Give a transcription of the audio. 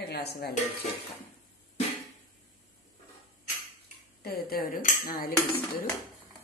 Glass വെള്ളം ഒഴിച്ച് കൊടുക്കാം. ഇത് ഒരു 4 വിസിൽ, ഒരു